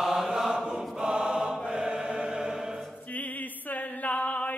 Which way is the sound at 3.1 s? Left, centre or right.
Left.